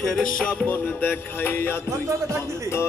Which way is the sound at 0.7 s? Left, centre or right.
Left.